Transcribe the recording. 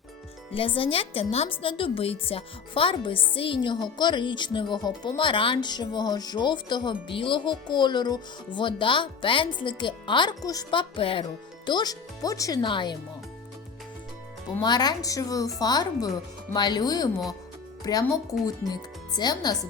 Для заняття нам знадобиться фарби синього, коричневого, помаранчевого, жовтого, білого кольору, вода, пензлики, аркуш паперу. Тож починаємо. Помаранчевою фарбою малюємо прямокутник. Це в нас